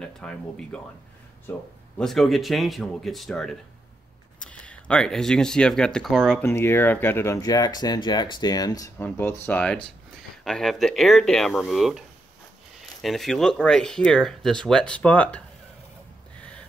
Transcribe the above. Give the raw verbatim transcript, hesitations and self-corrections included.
That time will be gone. So let's go get changed and we'll get started. All right, as you can see, I've got the car up in the air. I've got it on jacks and jack stands on both sides. I have the air dam removed. And if you look right here, this wet spot,